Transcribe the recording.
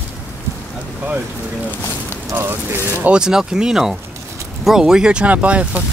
At the cars, we're going to. Oh, okay. Yeah. Oh, it's an El Camino. Bro, we're here trying to buy a fuck.